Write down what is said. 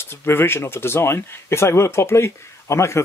Revision of the design. If they work properly, I'll make them.